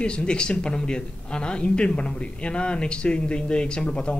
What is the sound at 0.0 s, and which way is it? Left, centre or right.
Speech, centre.